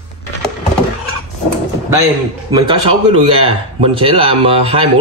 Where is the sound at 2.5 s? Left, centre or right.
Centre.